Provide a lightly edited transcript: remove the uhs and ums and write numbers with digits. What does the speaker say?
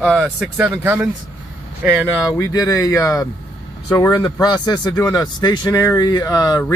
6.7 Cummins, and we did a so we're in the process of doing a stationary.